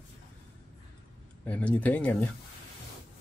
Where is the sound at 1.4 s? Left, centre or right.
Centre.